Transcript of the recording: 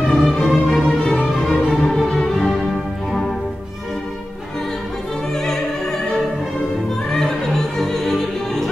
(no speech)